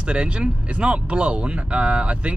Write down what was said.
Engine. It's not blown. I think.